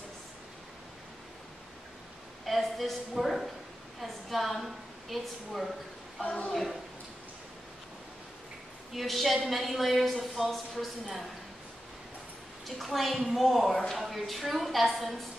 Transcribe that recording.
As this work has done its work on you. You have shed many layers of false personality to claim more of your true essence.